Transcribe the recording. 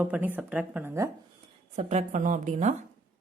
பண்ணி சப்ட்ராக்ட் பண்ணுங்கள். சப்ட்ராக்ட் பண்ணோம் அப்படின்னா